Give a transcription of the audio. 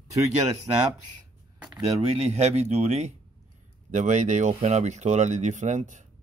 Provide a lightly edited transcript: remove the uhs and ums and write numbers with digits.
Trigger snaps, they're really heavy duty. The way they open up is totally different.